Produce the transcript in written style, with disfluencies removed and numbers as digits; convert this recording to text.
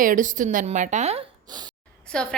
ఏడుస్తుందనమాట. So.